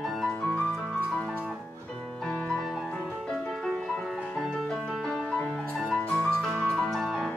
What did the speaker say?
(no speech)